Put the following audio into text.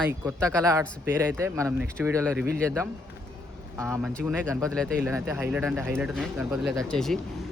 ఈ కొత్త కళ ఆర్ట్స్ పేరు అయితే మనం నెక్స్ట్ వీడియోలో రివీల్ చేద్దాం. మంచిగా ఉన్నాయి గణపతులు అయితే. ఇళ్ళనైతే హైలైట్ అంటే హైలైట్ ఉన్నాయి గణపతులు అయితే వచ్చేసి.